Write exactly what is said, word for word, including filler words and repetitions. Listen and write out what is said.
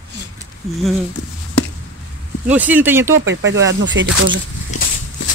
Ну, сильно-то не топай. Пойду я одну Федю тоже.